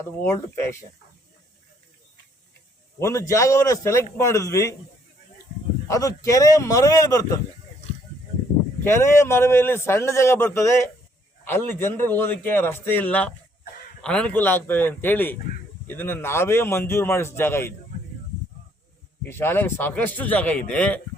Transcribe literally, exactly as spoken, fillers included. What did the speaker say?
ಅದು old fashion. ಒಂದು ಜಾಗವನ್ನು ಸೆಲೆಕ್ಟ್ ಮಾಡಿದ್ವಿ. ಅದು ಕೆರೆ ಮರವೇಲಿ ಬರ್ತದೆ. ಕೆರೆ ಮರವೆಯಲ್ಲಿ ಸಣ್ಣ ಜಾಗ ಬರ್ತದೆ. ಅಲ್ಲಿ ಜನರಿಗೆ ಹೋಗೋದಕ್ಕೆ ರಸ್ತೆ ಇಲ್ಲ, ಅನನುಕೂಲ ಆಗ್ತದೆ ಅಂತೇಳಿ ಇದನ್ನು ನಾವೇ ಮಂಜೂರು ಮಾಡಿಸಿದ ಜಾಗ ಇದು. ಈ ಶಾಲೆಗೆ ಸಾಕಷ್ಟು ಜಾಗ ಇದೆ.